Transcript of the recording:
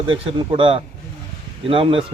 ಅಧ್ಯಕ್ಷರನ್ನು ಕೂಡ ಇನಾಮ್ನೆಸ್.